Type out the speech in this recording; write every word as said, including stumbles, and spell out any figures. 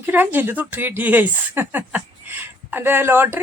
എനിക്കൊരു അഞ്ചിന്റെ തൊട്ട് കിട്ടി ഗൈസ്. എന്റെ ലോട്ടറി.